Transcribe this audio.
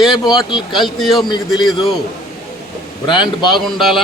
ఏ bottle కల్తీయో మీకు తెలియదు. Brand బాగుండాలా.